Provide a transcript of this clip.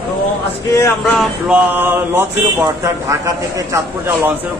তো আজকে আমরা লঞ্চের উপর, অর্থাৎ ঢাকা থেকে চাঁদপুর যাওয়া লঞ্চের।